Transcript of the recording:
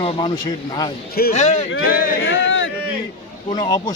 মানুষের নাই। যদি কোনো।